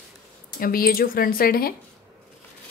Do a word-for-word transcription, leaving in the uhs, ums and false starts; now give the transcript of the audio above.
अब ये जो फ्रंट साइड है।